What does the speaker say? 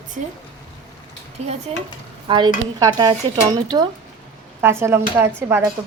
ঠিক আছে। আর এদিকে কাটা আছে টমেটো, কাঁচা লঙ্কা আছে, বাঁধাকপি।